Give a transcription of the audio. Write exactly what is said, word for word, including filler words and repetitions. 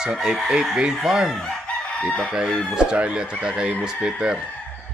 eight eight Game Farm. Dito kay Boss Charlie at saka kay Boss Peter.